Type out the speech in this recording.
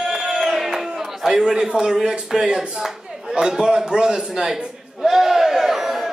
Are you ready for the real experience of the Bollock Brothers tonight? Yeah!